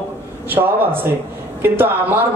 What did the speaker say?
সব আছে, কিন্তু আমার।